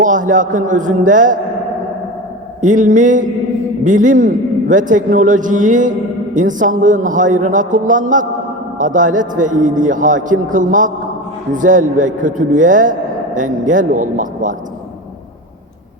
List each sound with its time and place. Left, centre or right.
0.0 s a man's voice: right
2.6 s a man's voice: right